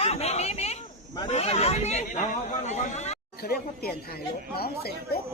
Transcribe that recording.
เขาเรียกว่าเปลี่ยนถ่ายรถเนาะเสร็จปุ๊บ